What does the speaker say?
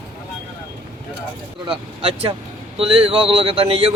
Accá, tóile loge loge tañí iye.